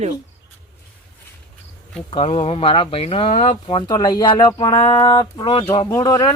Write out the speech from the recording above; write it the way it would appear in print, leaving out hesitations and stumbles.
હું કરું હવે? મારા ભાઈને ફોન તો લઈ આલ્યો, પણ પેલો જોબુડો રહ્યો.